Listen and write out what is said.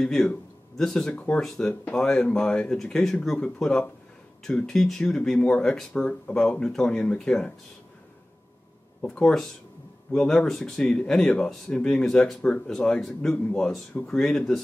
Review. This is a course that I and my education group have put up to teach you to be more expert about Newtonian mechanics. Of course, we'll never succeed, any of us, in being as expert as Isaac Newton was, who created this